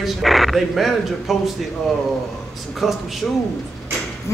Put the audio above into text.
They manager posted some custom shoes.